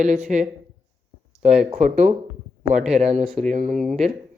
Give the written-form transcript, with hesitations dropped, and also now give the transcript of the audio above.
છે, તો એ ખોટું. મોઢેરાનું સૂર્ય મંદિર.